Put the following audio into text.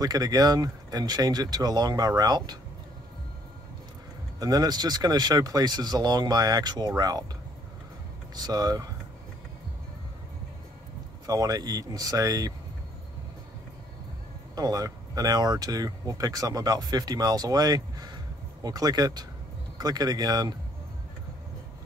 Click it again and change it to along my route. And then it's just going to show places along my actual route. So if I want to eat and say, I don't know, an hour or two, we'll pick something about 50 miles away. We'll click it, click it again.